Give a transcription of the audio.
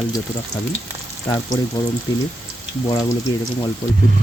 যতটা খাবেন। তারপরে গরম তেলে বড়াগুলোকে এরকম অল্প অল্প।